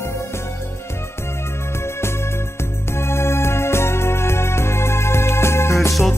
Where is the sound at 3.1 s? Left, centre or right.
Left.